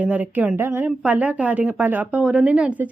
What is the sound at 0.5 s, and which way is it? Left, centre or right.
Speech, right.